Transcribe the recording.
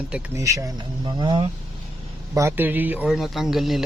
Technician ang mga battery or natanggal nila.